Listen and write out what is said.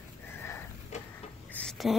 Stay.